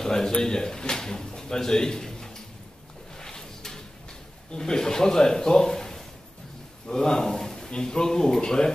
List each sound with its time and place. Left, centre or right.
0.0 s speech: centre
3.2 s a sound: centre
4.5 s speech: centre